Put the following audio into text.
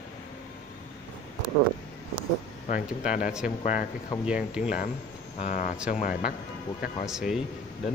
Và chúng ta đã xem qua cái không gian triển lãm sơn mài Bắc của các họa sĩ đến.